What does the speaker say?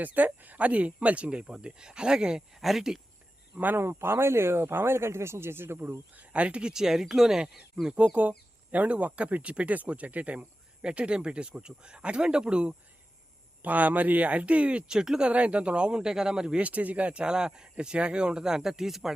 చేస్తే అది మల్చింగ్ అయిపోద్ది. అలాగే అరటి, మనం palm oil cultivation చేసేటప్పుడు అరటికి ఇచ్చి అరటిలోనే కోకో ఏమంటే ఒక్క పెట్టేసుకోవచ్చు, at a time పెట్టేసుకోవచ్చు. అటువంటప్పుడు మరి అరటి చెట్లు కదరా ఇంతంత లావు ఉంటాయి కదా, మరి వేస్టేజ్గా చాలా చిరాకుగా ఉంటుంది, అంతా తీసి.